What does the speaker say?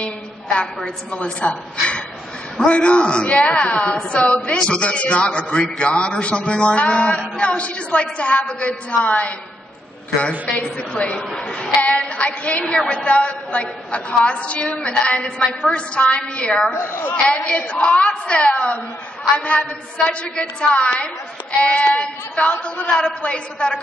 Backwards, Melissa. Right on. Yeah, so this So that's not a Greek god or something like that? No, she just likes to have a good time. Okay. Basically. And I came here without, like, a costume, and it's my first time here, and it's awesome. I'm having such a good time, and felt a little out of place without a